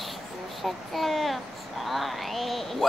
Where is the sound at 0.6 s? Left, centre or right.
Centre.